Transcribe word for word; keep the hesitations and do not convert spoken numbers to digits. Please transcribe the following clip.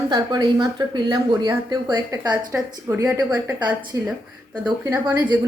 তারপর এইমাত্র ফিরলাম। গড়িয়াহাটেও কয়েকটা কাজটা গড়িয়াহাটেও কয়েকটা কাজ ছিল। তা দক্ষিণাপনে যেগুলো।